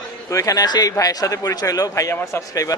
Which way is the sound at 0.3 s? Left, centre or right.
Left.